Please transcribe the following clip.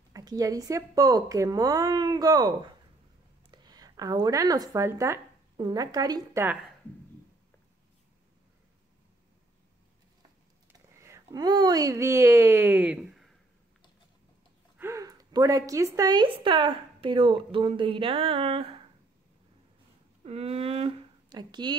Aquí ya dice Pokémon Go. Ahora nos falta una carita. Muy bien. Por aquí está esta, pero ¿dónde irá? Aquí.